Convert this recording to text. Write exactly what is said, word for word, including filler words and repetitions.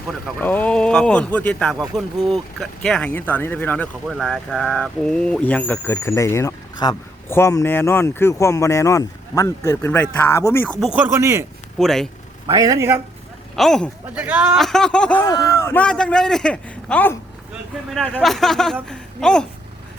โอ้ ขอบคุณผู้ติดตามขอบคุณผู้แค่ให้เงินตอนนี้นะพี่น้องด้วยขอบคุณหลายครับ โอ้อิหยังก็เกิดขึ้นได้เนาะ ครับ ความแน่นอนคือความบ่แน่นอน มันเกิดเป็นไรถาบ่มีบุคคลคนนี้ ผู้ใด ไปท่านนี้ครับ เอ้า สวัสดีครับ มาจากไหนนี่เอ้า เกิดขึ้นไม่ได้ครับ เอ้า